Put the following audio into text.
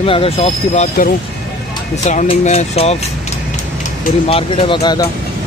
मैं अगर शॉप्स की बात करूं तो सराउंडिंग में शॉप्स, पूरी मार्केट है बाकायदा।